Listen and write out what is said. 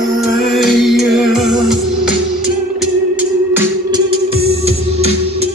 Yeah.